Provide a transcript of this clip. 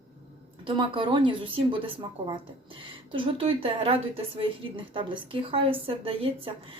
То макароні з усім буде смакувати. Тож готуйте, радуйте своїх рідних та близьких, хай все вдається.